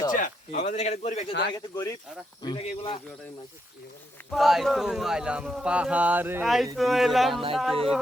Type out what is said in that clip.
আচ্ছা, আমাদের এখানে গরিব একজন দেখা গেছে, গরিব উনি নাকি এগুলা। তাই তো আইলাম পাহাড়ে। তাই তো এলাম। বানাইতে।